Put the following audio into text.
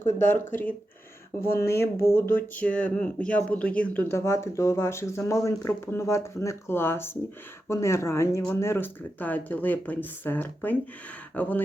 Dark Red. Вони будуть, я буду їх додавати до ваших замовлень, пропонувати. Вони класні, вони ранні, вони розквітають липень-серпень. Вони